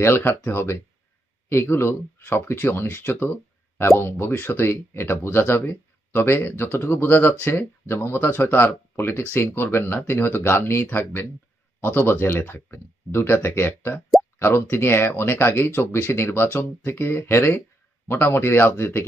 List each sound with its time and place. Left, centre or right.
0.0 s speech: left